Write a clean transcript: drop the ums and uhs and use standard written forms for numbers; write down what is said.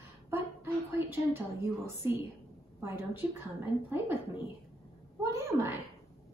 But I'm quite gentle, you will see. Why don't you come and play with me? What am I?